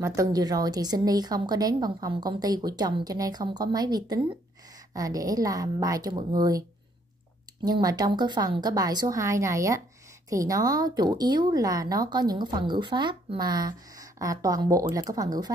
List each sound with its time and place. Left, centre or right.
0.0 s a woman's voice: centre
7.6 s a woman's voice: centre